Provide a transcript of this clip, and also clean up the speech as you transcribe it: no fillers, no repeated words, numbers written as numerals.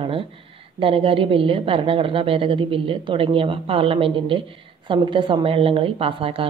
ധനകാര്യ ബില്ല്, ഭരണഘടനാ ഭേദഗതി ബില്ല് തുടങ്ങിയവ പാർലമെന്റിന്റെ സംയുക്ത സമ്മേളനങ്ങളിൽ പാസാക്കാറുണ്ട്.